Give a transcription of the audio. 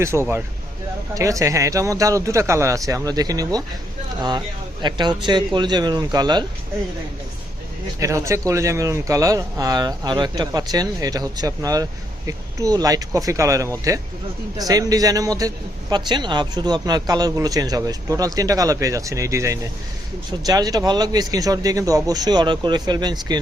Over, ঠিক আছে। হ্যাঁ, এটার মধ্যে আরো দুটো কালার আছে, আমরা দেখে নিব। একটা হচ্ছে কলিজা মেরুন কালার, এটা হচ্ছে কলিজা মেরুন কালার। আর আরও একটা পাচ্ছেন, এটা হচ্ছে আপনার একটু লাইট কফি কালারের মধ্যে, সেম ডিজাইনের মধ্যে পাচ্ছেন, আর শুধু আপনার কালারগুলো চেঞ্জ হবে। টোটাল তিনটা কালার পেয়ে যাচ্ছেন এই ডিজাইনে। সো যার যেটা ভালো লাগবে স্ক্রিনশট দিয়ে কিন্তু অবশ্যই অর্ডার করে ফেলবেন স্ক্রিন।